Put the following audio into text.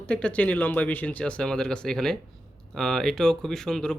প্রত্যেকটা চেনই লম্বা 20 ইঞ্চি আছে আমাদের কাছে এখানে। এটাও খুবই সুন্দর।